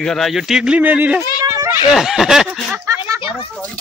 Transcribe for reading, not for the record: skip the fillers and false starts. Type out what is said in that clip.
ટીકલી મેલી રે.